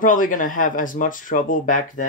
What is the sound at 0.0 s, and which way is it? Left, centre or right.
Speech, left.